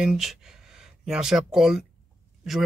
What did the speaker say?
यहाँ से आप कॉल जो है।